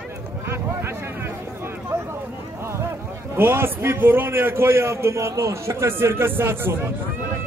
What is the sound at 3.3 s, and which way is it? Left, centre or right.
A man's voice, right.